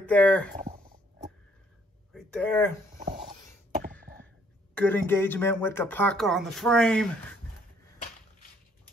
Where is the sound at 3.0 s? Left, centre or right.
Centre.